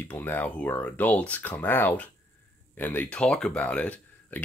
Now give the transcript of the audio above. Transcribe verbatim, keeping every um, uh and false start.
People now who are adults come out and they talk about it.